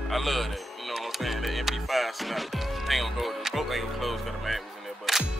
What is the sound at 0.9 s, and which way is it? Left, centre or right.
Music, centre.